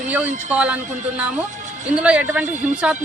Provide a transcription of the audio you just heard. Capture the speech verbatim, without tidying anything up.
వినియోగించుకోవాలనుకుంటున్నాము. ఇందులో ఎటువంటి హింసాత్మక.